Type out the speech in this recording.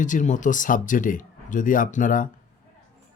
ইংরেজির মতো সাবজেক্টে যদি আপনারা